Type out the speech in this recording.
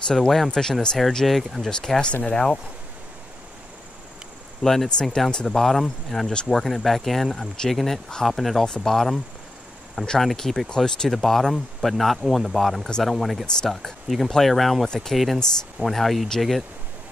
So the way I'm fishing this hair jig, I'm just casting it out, letting it sink down to the bottom, and I'm just working it back in. I'm jigging it, hopping it off the bottom. I'm trying to keep it close to the bottom, but not on the bottom because I don't want to get stuck. You can play around with the cadence on how you jig it.